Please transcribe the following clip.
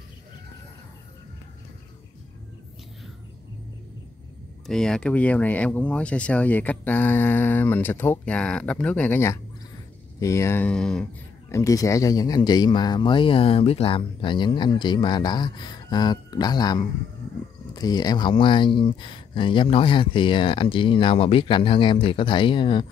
Thì cái video này em cũng nói sơ sơ về cách mình xịt thuốc và đắp nước nha cả nhà. Thì em chia sẻ cho những anh chị mà mới biết làm và những anh chị mà đã làm thì em không dám nói ha. Thì anh chị nào mà biết rành hơn em thì có thể.